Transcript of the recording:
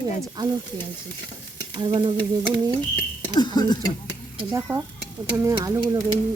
পেঁয়াজ, আলুর পেঁয়াজি, আর বানাবো বেগুনি আর আলুর চপ। তো দেখো, প্রথমে আলুগুলোকে আমি